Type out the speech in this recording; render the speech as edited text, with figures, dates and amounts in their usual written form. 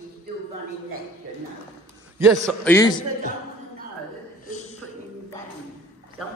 He's still running lecture now. Yes, he is. Because I want to know who's putting him down.